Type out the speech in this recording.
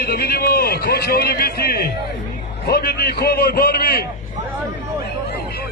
Da vidimo ko će ovdje biti pobjednik u ovoj borbi.